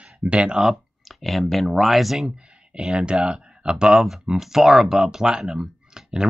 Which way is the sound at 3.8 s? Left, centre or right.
Centre.